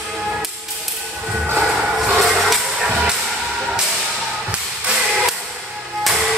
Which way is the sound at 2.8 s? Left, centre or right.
Centre.